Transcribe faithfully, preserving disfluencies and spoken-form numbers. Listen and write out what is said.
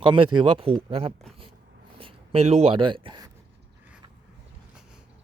ก็ไม่ถือว่าผุนะครับ ไม่รั่วด้วย